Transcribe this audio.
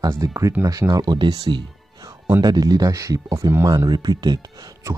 As the Great National Odyssey, under the leadership of a man reputed to